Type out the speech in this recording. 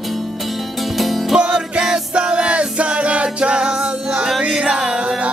Porque esta vez agachas la mirada.